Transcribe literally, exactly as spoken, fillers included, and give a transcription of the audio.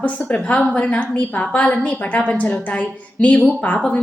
తపస్సు ప్రభావం వలన నీ పాపాలన్నీ పటాపంచలవుతాయి. నీవు పాప.